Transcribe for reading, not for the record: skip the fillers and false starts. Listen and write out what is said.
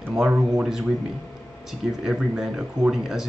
And my reward is with me, to give every man according as